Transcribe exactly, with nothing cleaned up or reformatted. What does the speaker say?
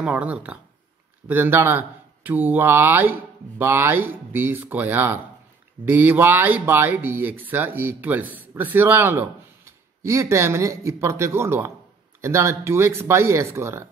അവിടെ നിർത്താം. അപ്പോൾ ഇതെന്താണ്? Two y by b square d y by d x equals, ഇവിടെ സീറോ ആണല്ലോ, ഈ ടേമിന് ഇപ്പുറത്തേക്ക് കൊണ്ടുപോകാം. എന്താണ്? Two x by a square.